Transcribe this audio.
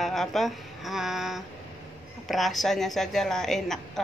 Apa rasanya saja lah enak.